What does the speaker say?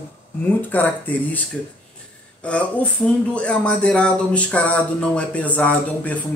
Muito característica. O fundo é amadeirado, almiscarado, não é pesado, é um perfume